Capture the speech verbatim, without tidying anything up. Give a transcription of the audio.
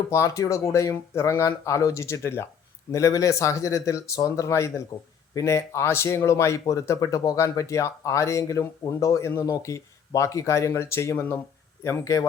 പാർട്ടിയുടെ കൂടെയും ഇറങ്ങാൻ ആലോചിച്ചിട്ടില്ല. നിലവിലെ സാഹചര്യത്തിൽ സ്വതന്ത്രനായി നിൽക്കും. പിന്നെ ആശയങ്ങളുമായി പൊരുത്തപ്പെട്ടു പോകാൻ പറ്റിയ ആരെയെങ്കിലും ഉണ്ടോ എന്ന് നോക്കി ബാക്കി കാര്യങ്ങൾ ചെയ്യുമെന്നും എം കെ.